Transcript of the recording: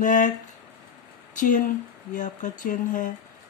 नेक, चिन, ये आपका चिन है।